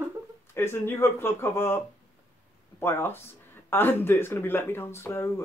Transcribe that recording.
It's a New Hope Club cover by us, and it's going to be Let Me Down Slow.